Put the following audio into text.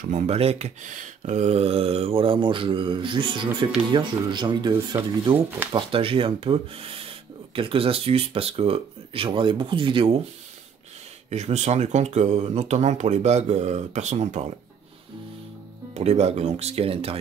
Je m'en balèque. Voilà, moi je me fais plaisir, j'ai envie de faire des vidéos pour partager un peu quelques astuces parce que j'ai regardé beaucoup de vidéos et je me suis rendu compte que notamment pour les bagues, personne n'en parle. Pour les bagues, donc ce qu'il y a à l'intérieur.